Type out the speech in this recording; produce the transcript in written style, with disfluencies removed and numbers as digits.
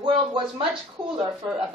World was much cooler for